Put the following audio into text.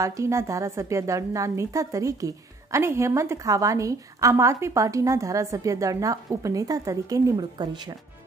પાર્ટીના ધારાસભ્ય દળના નેતા તરીકે અને હેમંત ખાવાને આમ આદમી પાર્ટીના ધારાસભ્ય દળના ઉપનેતા તરીકે નિમણૂક કરી છે.